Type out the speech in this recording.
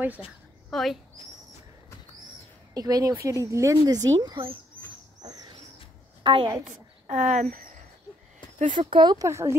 Hoi zeggen. Hoi. Ik weet niet of jullie Linde zien. Hoi. Ah ja, we verkopen.